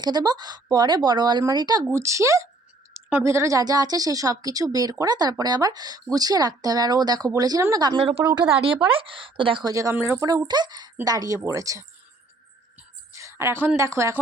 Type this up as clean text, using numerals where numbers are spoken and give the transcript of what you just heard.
রেখে দেবো। পরে বড় আলমারিটা গুছিয়ে ওর ভেতরে যা যা আছে সেই সব কিছু বের করে তারপরে আবার গুছিয়ে রাখতে হবে। আর ও দেখো, বলেছিলাম না গামলার ওপরে উঠে দাঁড়িয়ে পড়ে, তো দেখো যে গামলার ওপরে উঠে দাঁড়িয়ে পড়েছে। আর এখন দেখো, এখন।